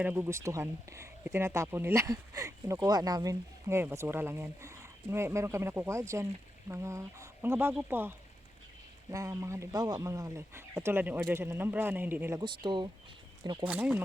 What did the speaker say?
Nagugustuhan, itinatapon nila. Kinukuha namin. Ngayon, basura lang yan. Meron kami nakukuha dyan. Mga bago pa. Na mga halimbawa, mga katulad ng order siya ng bra na hindi nila gusto. Kinukuha namin.